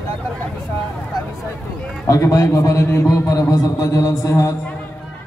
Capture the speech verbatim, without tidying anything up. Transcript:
Oke baik Bapak dan Ibu para peserta jalan sehat.